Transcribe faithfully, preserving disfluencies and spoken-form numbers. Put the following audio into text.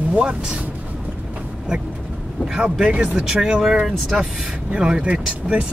What, like, how big is the trailer and stuff? You know, they they.